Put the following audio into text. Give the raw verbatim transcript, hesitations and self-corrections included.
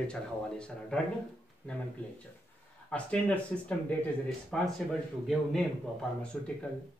حوالې سره. Drug nomenclature, a standard system that is responsible to give name to a pharmaceutical.